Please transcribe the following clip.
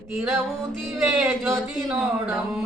ತಿರವುತಿವೆ ಜ್ಯೋತಿ ನೋಡಮ್ಮ.